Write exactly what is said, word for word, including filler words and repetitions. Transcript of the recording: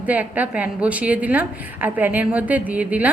একটা প্যান বসিয়ে দিলাম, আর প্যানের মধ্যে দিয়ে দিলাম।